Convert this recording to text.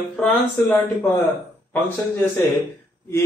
nephrons లాంటి function చేసే ఈ